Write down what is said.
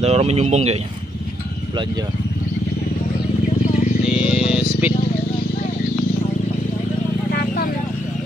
Ada orang menyumbang kayaknya. Belanja. Ini speed.